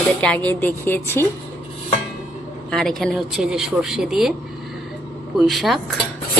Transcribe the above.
তোমাদেরকে আগে দেখিয়েছি। আর এখানে হচ্ছে যে সর্ষে দিয়ে পুঁই শাক।